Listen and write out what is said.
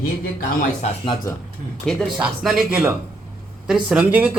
हे जे काम आहे शासनाचं, हे जर शासनाने केलं तरी श्रमजीवी.